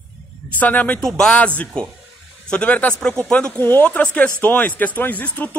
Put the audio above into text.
De saneamento básico. O senhor deveria estar se preocupando com outras questões, questões estruturais.